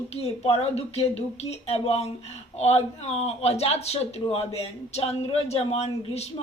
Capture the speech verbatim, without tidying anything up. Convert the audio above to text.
সুখী, পরদুঃখে দুঃখী এবং অজাতশত্রু হবেন। চন্দ্র যেমন গ্রীষ্ম।